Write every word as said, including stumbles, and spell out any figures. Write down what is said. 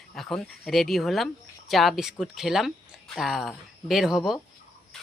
এখন রেডি হলাম, চা বিস্কুট খেলাম, তা বের হব।